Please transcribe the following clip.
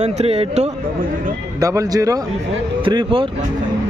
73820034.